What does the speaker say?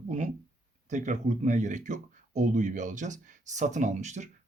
Bunu tekrar kurutmaya gerek yok. Olduğu gibi alacağız. Satın almıştır.